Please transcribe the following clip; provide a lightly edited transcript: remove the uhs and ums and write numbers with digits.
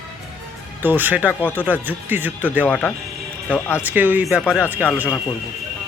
তো সেটা কতটা যুক্তিযুক্ত দেওয়াটা, তো আজকে ওই ব্যাপারে আজকে আলোচনা করব।